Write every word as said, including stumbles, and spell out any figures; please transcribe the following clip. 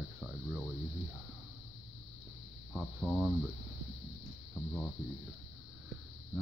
Side real easy. Pops on, but comes off easier.